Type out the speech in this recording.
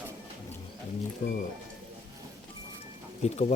อันนี้ก็ ผิดก็ว่า